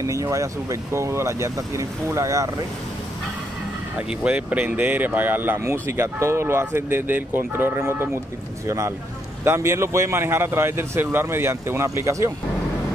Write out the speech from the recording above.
El niño vaya súper cómodo, las llantas tienen full agarre. Aquí puede prender y apagar la música, todo lo hace desde el control remoto multifuncional. También lo puede manejar a través del celular mediante una aplicación.